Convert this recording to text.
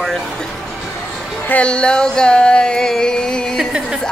Hello guys!